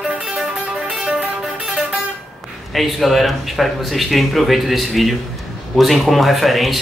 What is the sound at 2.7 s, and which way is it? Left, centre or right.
Speech, centre.